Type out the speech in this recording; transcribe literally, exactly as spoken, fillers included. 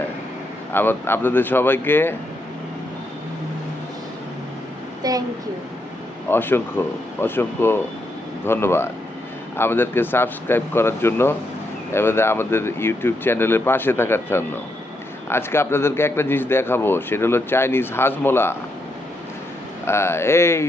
আবার আপনাদের সবাইকে Thank you. অসংখ্য অসংখ্য ধন্যবাদ আমাদেরকে সাবস্ক্রাইব করার জন্য এবং আমাদের ইউটিউব চ্যানেলের পাশে থাকার জন্য। আজকে আপনাদেরকে একটা জিনিস দেখাবো, সেটা হলো চাইনিজ হাজমোলা। এই।